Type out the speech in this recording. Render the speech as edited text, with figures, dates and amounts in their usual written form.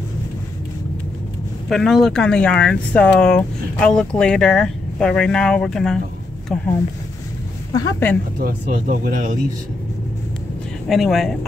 But no look on the yarn, so I'll look later. But right now we're gonna go home. What happened? I thought I saw a dog without a leash. Anyway,